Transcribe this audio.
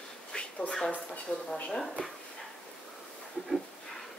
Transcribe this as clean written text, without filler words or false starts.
Kto z Państwa się odważy?